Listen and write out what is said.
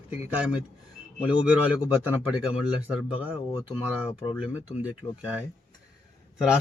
की काय माहीत. बोले, उबेर वाले को बताना पड़ेगा. म्हणलं, सर बघा, वो तुम्हारा प्रॉब्लेम है, तुम देख लो क्या है. तर.